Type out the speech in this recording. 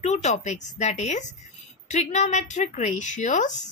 Two topics, that is trigonometric ratios.